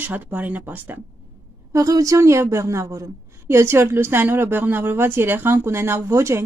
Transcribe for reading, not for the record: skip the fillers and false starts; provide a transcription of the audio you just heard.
շատ բարենպաստ է։ Հղիություն և բեղմնավորում։ 7-րդ լուսնային օրը բեղմնավորված երեխան կունենա ոչ։